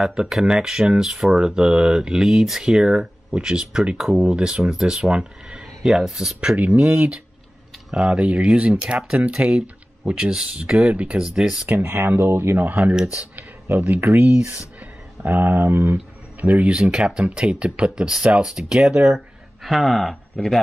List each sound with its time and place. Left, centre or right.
0.0 s speech: centre
5.8 s speech: centre
6.5 s speech: right
7.9 s speech: centre
11.2 s speech: centre
11.7 s speech: right
14.1 s speech: right
14.5 s speech: right
16.7 s speech: centre